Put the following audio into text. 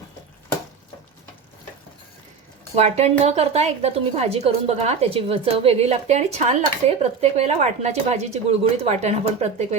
वाटण न करता एकदा तुम्ही भाजी करून बघा, त्याची चव वेगळी लागते आणि छान लागते. प्रत्येक वेळेला वाटणाची भाजीची गुळगुळीत वाटण आपण प्रत्येक वेळेला.